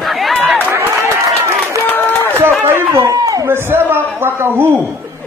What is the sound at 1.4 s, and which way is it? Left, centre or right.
Applause, right.